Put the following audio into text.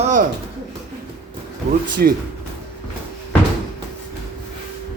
그렇지.